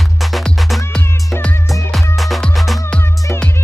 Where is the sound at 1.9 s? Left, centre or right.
Centre.